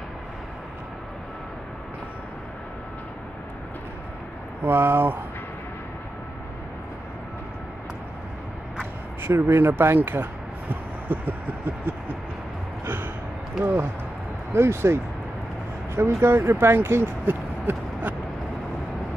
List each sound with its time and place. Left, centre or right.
4.6 s speech: right
9.2 s speech: right
10.7 s a sound: right
12.8 s gasp: right
13.6 s speech: right
14.5 s speech: right